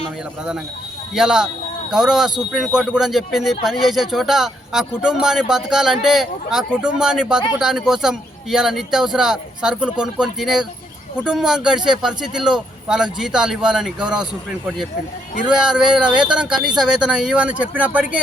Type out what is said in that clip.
ఇలా ప్రధానంగా ఇలా గౌరవ సుప్రీంకోర్టు కూడా చెప్పింది, పనిచేసే చోట ఆ కుటుంబాన్ని బతకాలంటే ఆ కుటుంబాన్ని బతకటాని కోసం ఇవాళ నిత్యావసర సరుకులు కొనుక్కొని తినే కుటుంబం గడిచే పరిస్థితుల్లో వాళ్ళకి జీతాలు ఇవ్వాలని గౌరవ సుప్రీంకోర్టు చెప్పింది. 26,000 వేతనం కనీస వేతనం ఇవ్వని చెప్పినప్పటికీ.